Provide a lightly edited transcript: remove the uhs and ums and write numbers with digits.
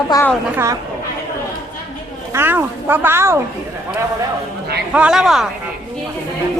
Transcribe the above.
เบาๆนะคะ เอาเบาๆ พอแล้วบ่